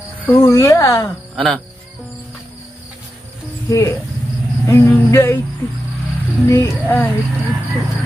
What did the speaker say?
Kuya. Ano? Hindi ni Ate.